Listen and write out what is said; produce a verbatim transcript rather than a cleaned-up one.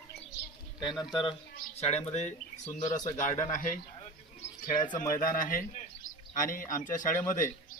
त्यानंतर शाळेमध्ये सुंदर असं गार्डन आहे, खेळायचं मैदान आहे आणि आमच्या शाळेमध्ये.